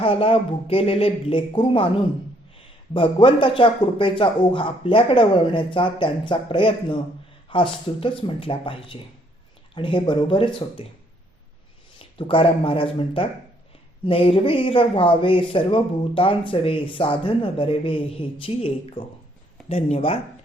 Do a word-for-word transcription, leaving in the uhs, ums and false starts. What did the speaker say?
भुकेलेले लेकरू मानून भगवंताच्या कृपेचा ओघ आपल्याकडे वळवण्याचा त्यांचा प्रयत्न हा स्तुतच म्हटला पाहिजे आणि हे बरोबरच होते. तुकाराम महाराज म्हणतात, नैर्वैर व्हावे सर्व भूतांचवे साधन बरवे हेची एक. धन्यवाद.